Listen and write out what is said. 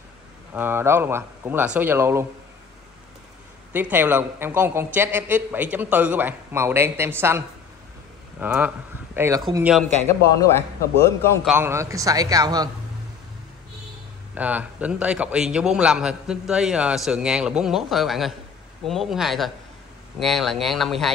Đó luôn mà, cũng là số Zalo luôn. Tiếp theo là em có một con Jet FX 7.4 các bạn, màu đen tem xanh. Đó, đây là khung nhôm càng carbon các bạn. Hôm bữa em có một con nữa, cái size cao hơn. Tính tới cọc yên với 45 thôi, tính tới sườn ngang là 41 thôi các bạn ơi, 41 42 thôi. Ngang là ngang 52.